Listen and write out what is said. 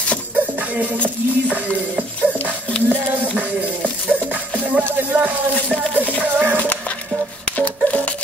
Easy, loves me. The rock and roll start the show.